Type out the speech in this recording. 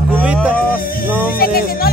Cubita. No, hombre.